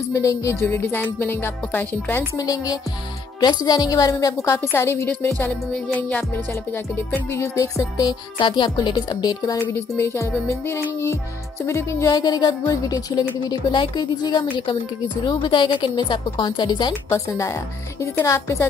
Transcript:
मिलेंगे, jewellery design मिलेंगे, आपको फैशन ट्रेंड्स मिलेंगे, ड्रेस डिज़ाइनिंग के बारे में भी आपको काफ़ी सारे वीडियोस मेरे चैनल पर मिल जाएंगे। आप मेरे चैनल पर जाकर डिफरेंट वीडियोस देख सकते हैं। साथ ही आपको लेटेस्ट अपडेट के बारे में वीडियोस भी मेरे चैनल पर मिलती रहेंगी। सो वीडियो को एंजॉय करेगा। वीडियो अच्छी लगी तो वीडियो को लाइक कर दीजिएगा, मुझे कमेंट करके ज़रूर बताइएगा कि इनमें से आपको कौन सा डिज़ाइन पसंद आया। इसी तरह आपके साथ।